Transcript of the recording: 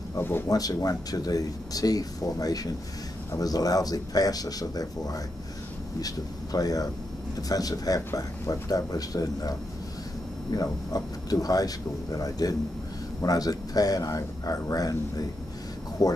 But once it went to the T formation, I was a lousy passer, so therefore I used to play a defensive halfback. But that was in, up through high school that I didn't. When I was at Penn, I ran the quarter.